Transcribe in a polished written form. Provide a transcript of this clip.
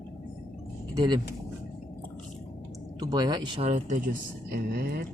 Gidelim. Dubai'ye işaretleyeceğiz. Evet.